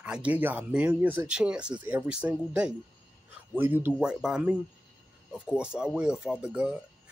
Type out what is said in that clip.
I give y'all millions of chances every single day. Will you do right by me? Of course I will, Father God.